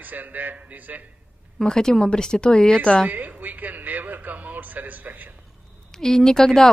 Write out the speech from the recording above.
Мы хотим обрести то и это. И никогда